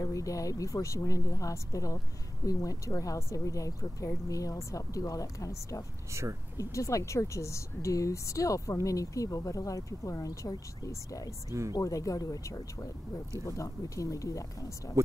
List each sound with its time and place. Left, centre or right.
0.0 s a woman's voice: left
15.0 s speech: right